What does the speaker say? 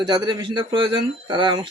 যাদের এই মেশিনটা প্রয়োজন তারা আমার।